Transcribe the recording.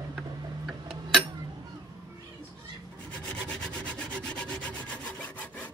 (no speech)